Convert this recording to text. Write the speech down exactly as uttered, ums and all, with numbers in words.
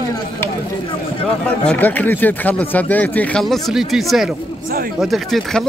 هذاك اللي تيتخلص، هذا تيخلص اللي تيسالو، هذاك تيتخلص.